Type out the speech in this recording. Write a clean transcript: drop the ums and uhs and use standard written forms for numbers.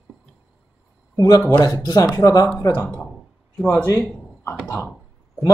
그럼 우리 아까 뭐라 했어요? 부사는 필요하다? 필요하지 않다. 필요하지 않다. 그